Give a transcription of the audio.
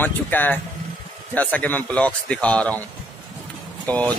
पहुंच चुका है, जैसा कि मैं ब्लॉक्स दिखा रहा हूँ। तो।